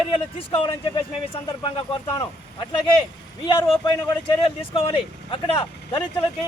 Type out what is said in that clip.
చర్యలు తీసుకోవాలని చెప్పేసి మేము ఈ సందర్భంగా కోరుతాను. అట్లాగే విఆర్ఓ పైన కూడా చర్యలు తీసుకోవాలి. అక్కడ దళితులకి